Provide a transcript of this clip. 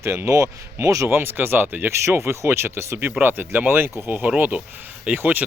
Но можу вам сказати, якщо ви хочете собі брати для маленького городу і хочете.